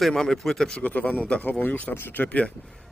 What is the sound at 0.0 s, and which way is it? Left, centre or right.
Speech, centre.